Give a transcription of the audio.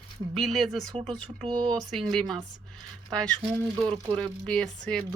বিলে যে ছোট ছোট চিংড়ি মাছ, তাই সুন্দর করে বেছে।